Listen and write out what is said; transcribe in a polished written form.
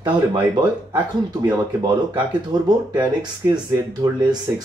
তাহলে মাই বয়, এখন তুমি আমাকে বলো কাকে ধরবো? Tan x কে z ধরলে sec।